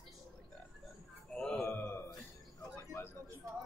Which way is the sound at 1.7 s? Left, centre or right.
Left.